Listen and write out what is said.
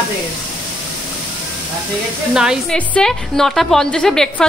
Nice এসছে 9:50-এ breakfast.